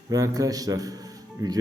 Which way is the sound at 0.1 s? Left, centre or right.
Centre.